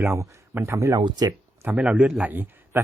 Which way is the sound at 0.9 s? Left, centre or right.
Right.